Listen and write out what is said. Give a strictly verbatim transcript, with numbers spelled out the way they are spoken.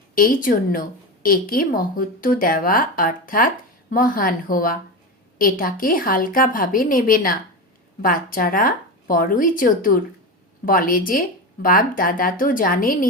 এই জন্য একে মহত্ব দেওয়া অর্থাৎ মহান হওয়া। এটাকে হালকাভাবে নেবে না। বাচ্চারা বড়ই চতুর, বলে যে বাপ দাদা তো জানেনি।